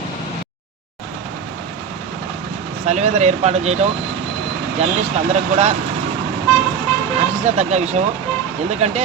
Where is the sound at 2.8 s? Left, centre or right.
Right.